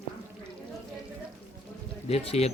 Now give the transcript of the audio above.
દેશી એક.